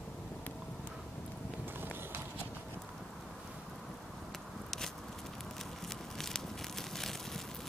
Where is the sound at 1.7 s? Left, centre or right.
Right.